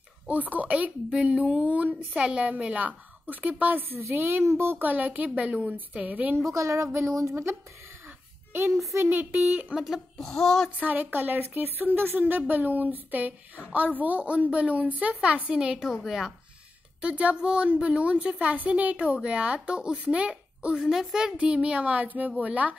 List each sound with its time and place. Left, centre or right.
0.3 s a woman's voice: right
3.7 s a woman's voice: right
4.4 s a child's voice: right
4.8 s a woman's voice: right
6.5 s speech: right
9.0 s a woman's voice: right
9.8 s a woman's voice: centre
10.2 s a sound: centre
10.8 s a woman's voice: right
15.8 s a woman's voice: centre
17.0 s a woman's voice: right